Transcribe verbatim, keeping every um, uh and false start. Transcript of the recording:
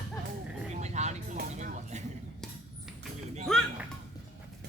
ผมกินเมื่อเช้านี่คือยังไม่หมดเลย อยู่นี่